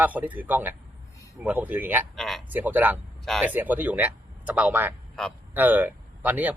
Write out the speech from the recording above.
คนที่ถือกล้องเนี่ยเหมือนผมถืออย่างเงี้ย เสียงผมจะดัง ใช่ แต่เสียงคนที่อยู่เนี้ยจะเบามาก ครับ เออ ตอนนี้